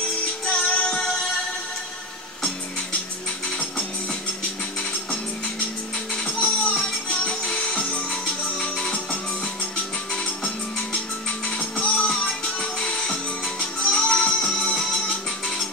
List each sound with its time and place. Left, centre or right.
0.5 s music: left
0.8 s music: centre
6.2 s music: left